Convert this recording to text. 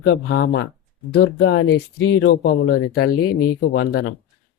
భామ, దుర్గా అనే స్త్రీ రూపంలోని తల్లి, నీకు వందనం.